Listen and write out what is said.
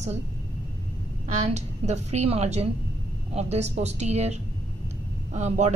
And the free margin of this posterior border.